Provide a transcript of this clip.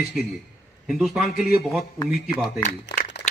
के लिए, हिंदुस्तान के लिए बहुत उम्मीद की बात है ये।